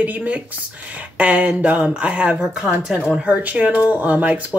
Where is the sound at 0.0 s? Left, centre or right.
Right; by 3.0 s centre.